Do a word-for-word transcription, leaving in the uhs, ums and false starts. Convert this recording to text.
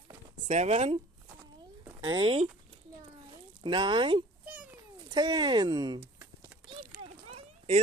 Seven, eight, nine, ten.